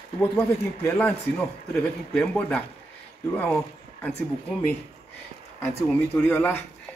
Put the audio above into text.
Ìwọ tó bá fẹ́ kí n pè é láǹtì náà, tó dẹ̀ fẹ́ kí n pè é ń bọ̀dà, irú àwọn àǹtí Bùkúnmi, àǹtí Wùnmí Toríọlá.